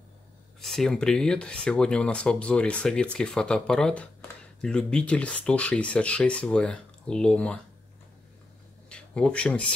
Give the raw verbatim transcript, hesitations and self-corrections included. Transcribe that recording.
Всем привет! Сегодня у нас в обзоре советский фотоаппарат Любитель сто шестьдесят шесть вэ Лома. В общем,